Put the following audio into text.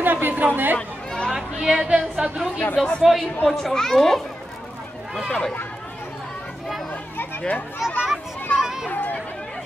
Biedronek. Tak, jeden za drugim do swoich pociągów. No siadaj. Nie?